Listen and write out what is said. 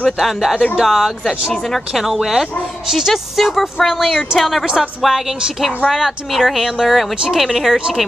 With the other dogs that she's in her kennel with. She's just super friendly. Her tail never stops wagging. She came right out to meet her handler, and when she came in here, she came